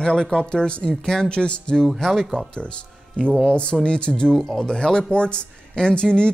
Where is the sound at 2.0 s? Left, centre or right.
Centre.